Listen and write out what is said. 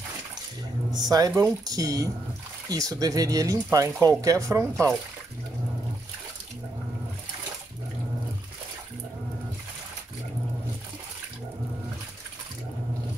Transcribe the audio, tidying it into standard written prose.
Saibam que isso deveria limpar em qualquer frontal.